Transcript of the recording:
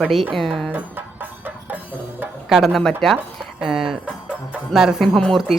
Kadannampatta Narasimhamurthy.